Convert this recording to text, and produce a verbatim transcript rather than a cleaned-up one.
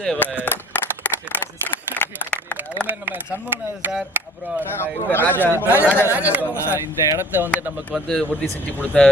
அதே மாதிரி நம்ம சண்முகநாதன் சார், அப்புறம் நம்ம இவங்க ராஜா ராஜா இந்த இடத்த வந்து நமக்கு வந்து உறுதி செஞ்சு கொடுத்த.